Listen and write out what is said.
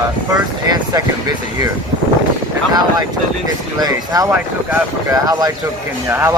First and second visit here. And how I took this place, how I took Africa, how I took Kenya, how